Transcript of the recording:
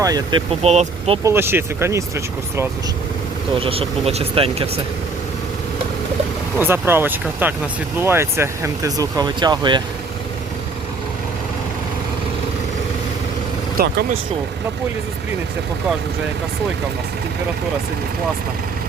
Ти пополощи цю каністрочку сразу ж. Тоже, щоб було чистеньке все. Ну, заправочка так у нас відбувається, МТЗуха витягує. Так, а ми що? На полі зустрінемося, покажу вже, яка сойка у нас. Температура сьогодні класна.